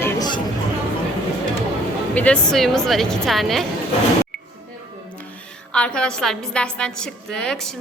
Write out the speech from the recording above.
Erişim. Bir de suyumuz var iki tane. Arkadaşlar, biz dersten çıktık. Şimdi